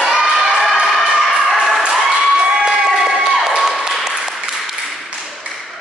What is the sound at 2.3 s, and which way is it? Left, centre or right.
Applause, centre.